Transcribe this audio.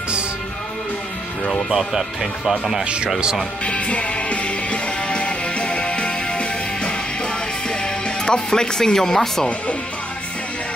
You're all about that pink vibe. I'm gonna actually try this on. Stop flexing your muscle.